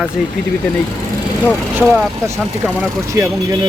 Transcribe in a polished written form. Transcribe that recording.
আজ এই পৃথিবীতে নেই। তো সবার আত্মার শান্তি কামনা করছি এবং যেন।